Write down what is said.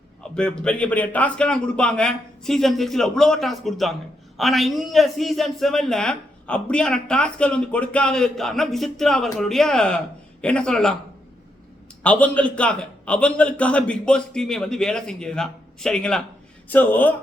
பெரிய பெரிய டாஸ்கெல்லாம் கொடுப்பாங்க. சீசன் 6ல் அவ்வளோ டாஸ்க் கொடுத்தாங்க. ஆனால் இங்கே சீசன் 7ல் அப்படியான டாஸ்கள் வந்து கொடுக்காததுக்கு காரணம் விசித்ரா அவர்களுடைய என்ன சொல்லலாம், அவங்களுக்காக பிக் பாஸ் டீமே வந்து வேலை செஞ்சதுதான். சரிங்களா? ஸோ